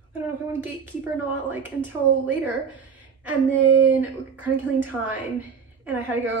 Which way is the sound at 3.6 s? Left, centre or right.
Right.